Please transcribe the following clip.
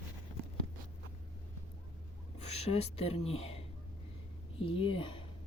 В шестерні є.